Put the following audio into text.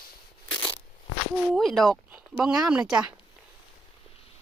อุ้ย ดอกบ่งามเลยจ้ะ